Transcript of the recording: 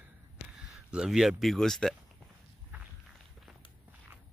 Za VIP goste.